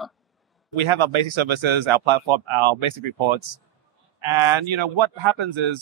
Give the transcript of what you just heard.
We have our basic services, our platform, our basic reports. And, you know, what happens is